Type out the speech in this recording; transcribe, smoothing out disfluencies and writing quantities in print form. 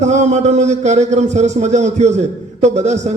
થવા માટેનો જે કાર્યક્રમ સરસ મજાનો થયો છે, તો બધા.